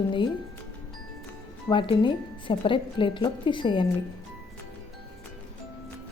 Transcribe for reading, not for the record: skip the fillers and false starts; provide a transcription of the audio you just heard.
వాటిని సెపరేట్ ప్లేట్లోకి తీసేయండి.